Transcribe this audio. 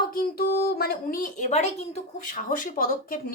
কিন্তু মানে উনি এবারে কিন্তু খুব সাহসী পদক্ষেপ।